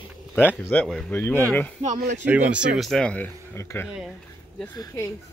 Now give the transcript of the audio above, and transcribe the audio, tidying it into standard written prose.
Back is that way, but you want to go? No, I'm going to let you go You want to see what's down here? Okay. Yeah, just in case.